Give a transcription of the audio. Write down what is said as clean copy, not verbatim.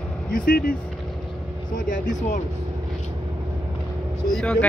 You see this? So there are these walls. So